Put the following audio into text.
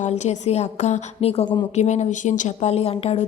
Call చేసి అక్క నీకు ఒక ముఖ్యమైన విషయం చెప్పాలి అంటాడు.